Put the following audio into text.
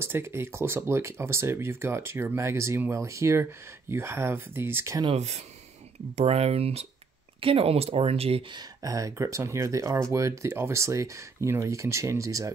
Let's take a close-up look. Obviously, you've got your magazine well here. You have these kind of brown, kind of almost orangey grips on here. They are wood. They obviously, you know, you can change these out.